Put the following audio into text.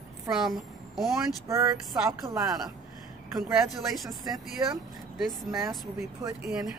From Orangeburg, South Carolina. Congratulations, Cynthia. This mask will be put in